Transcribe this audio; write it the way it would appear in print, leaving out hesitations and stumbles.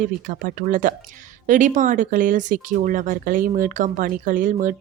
தெரிவிக்கப்பட்டுள்ளது. இடிபாடுகளில் சிக்கியுள்ளவர்களை மீட்கும் பணிகளில்.